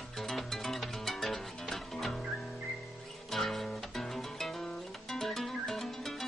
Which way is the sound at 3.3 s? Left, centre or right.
Centre.